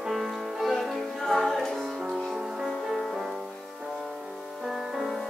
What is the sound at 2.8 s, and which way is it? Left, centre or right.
Music, centre.